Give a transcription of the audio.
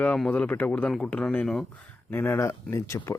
మొదలు పెట్టకూడదు అనుకుంటున్నాను. నేను.